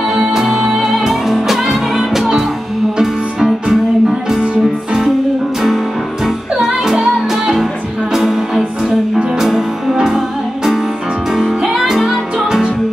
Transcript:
And it's almost like time has stood still, like a lifetime iced under a frost. And I don't.